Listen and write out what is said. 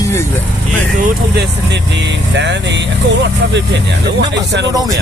ကြီးတွေပဲ။ ရေဆိုးထုတ်တဲ့စနစ်တွေလမ်းတွေအကုန်လုံး traffic ဖြစ်နေတာလုံးဝ extend လုပ်လို့မရ။